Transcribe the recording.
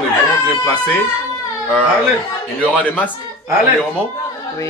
On est vraiment bien placé. Il y aura des masques, premièrement. Oui.